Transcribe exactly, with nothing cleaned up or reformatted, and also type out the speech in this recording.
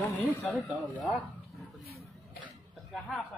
नहीं चले तो। कहाँ?